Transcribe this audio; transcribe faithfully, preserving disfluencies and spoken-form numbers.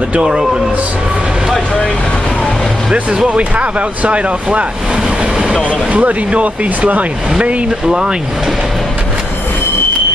The door opens. Hi, train. This is what we have outside our flat. Bloody Northeast Line. Main line.